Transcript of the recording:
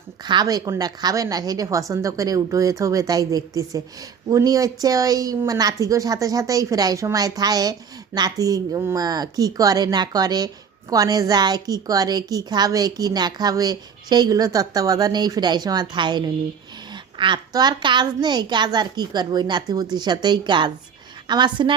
খাবে কোনটা খাবে না সেটা পছন্দ করে উঠোয়ে থবে, তাই দেখতেছে। উনি হচ্ছে ওই নাতিগো সাথে সাথেই প্রায় সময় থায়, নাতি কি করে না করে, কনে যায়, কি করে, কি খাবে কি না খাবে, সেইগুলো তত্ত্বাবধানেই প্রায় সময় থাকেন উনি। আর তো আর কাজ নেই, কাজ আর কি করবো, ওই নাতিপুতির সাথেই কাজ। আমার সিনা।